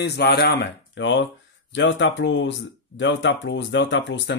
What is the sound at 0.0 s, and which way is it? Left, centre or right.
Speech, left.